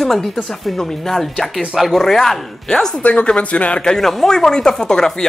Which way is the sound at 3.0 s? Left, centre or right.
Left.